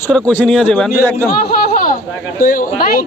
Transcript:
করে কইছে নিয়ে যাবেন একদম। তো। ভাই।